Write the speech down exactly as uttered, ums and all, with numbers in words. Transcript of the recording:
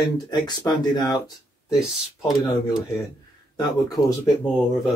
Expanding out this polynomial here. That would cause a bit more of a